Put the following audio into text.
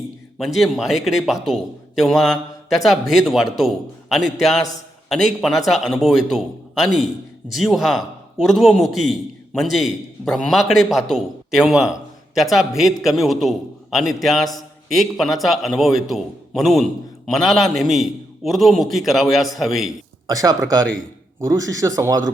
म्हणजे मायेकडे पाहतो तेव्हा त्याचा भेद वाढतो आणि त्यास अनेकपणाचा अनुभव येतो. आणि जीव हा ऊर्ध्वमुखी म्हणजे ब्रह्माकडे पाहतो तेव्हा त्याचा भेद कमी होतो आणि त्यास एकपणाचा अनुभव येतो. म्हणून मनाला नेहमी ऊर्ध्वमुखी करावयास हवे. अशा प्रकारे गुरुशिष्य संवाद.